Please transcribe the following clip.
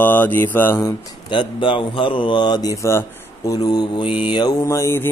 الرادفة تتبعها الرادفة. قلوب يومئذ.